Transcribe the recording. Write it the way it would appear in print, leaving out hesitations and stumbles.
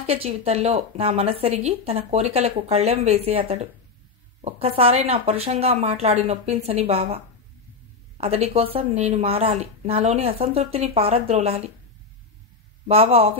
జీవితంలో నా మనసెరిగి తన కోరికలకు కళ్ళెం వేసే అతడు. ఒక్కసారైనా పరుషంగా మాట్లాడి నొప్పించని బావ. అతడి కోసం నేను మారాలి, నాలోని అసంతృప్తిని పారద్రోలాలి. బావ.